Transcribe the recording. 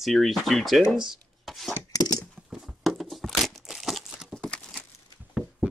Series 2 tins.